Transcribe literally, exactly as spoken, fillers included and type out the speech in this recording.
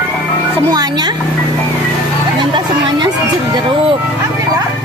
Semuanya? Minta semuanya jeruk. Ambil lah.